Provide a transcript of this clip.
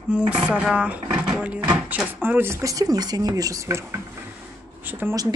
Мусора в туалет. Сейчас, а Рози, спусти вниз, я не вижу сверху. Что-то может.